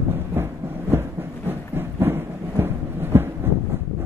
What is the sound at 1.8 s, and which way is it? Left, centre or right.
Thunder, right.